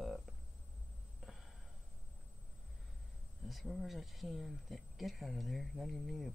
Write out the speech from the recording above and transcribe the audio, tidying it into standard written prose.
Up as far as I can. Get out of there. Not even need to.